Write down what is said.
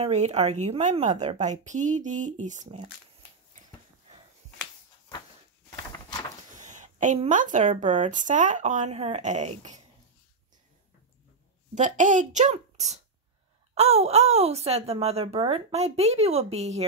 I read Are You My Mother by P.D. Eastman. A mother bird sat on her egg. The egg jumped. Oh, oh, said the mother bird, my baby will be here.